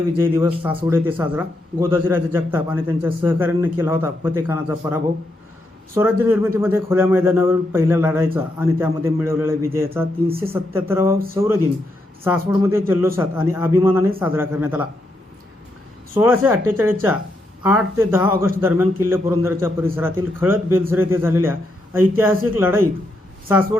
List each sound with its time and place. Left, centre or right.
0.2 s speech: centre
0.7 s speech: centre
0.9 s speech: centre
16.1 s speech: centre